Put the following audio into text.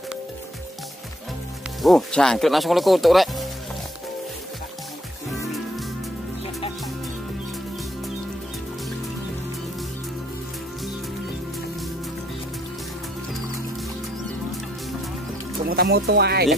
Oh, jangkrik langsung oleh kutuk rek. Moto-moto ae.